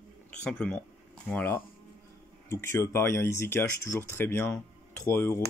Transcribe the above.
Tout simplement. Voilà. Donc pareil, un Easy Cash, toujours très bien. 3 euros.